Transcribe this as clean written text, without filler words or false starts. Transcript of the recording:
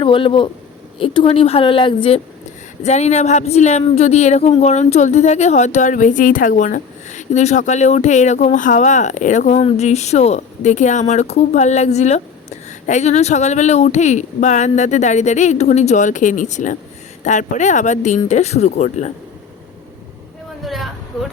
বলবো, একটুখানি ভালো লাগছে। জানি না, ভাবছিলাম যদি এরকম গরম চলতে থাকে হয়তো আর বেঁচেই থাকবো না, কিন্তু সকালে উঠে এরকম হাওয়া, এরকম দৃশ্য দেখে আমার খুব ভালো লাগছিলো। তাই জন্য সকালবেলা উঠেই বারান্দাতে দাঁড়িয়ে দাঁড়িয়ে একটুখানি জল খেয়ে নিচ্ছিলাম, তারপরে আবার দিনটা শুরু করলাম। বন্ধুরা, গুড।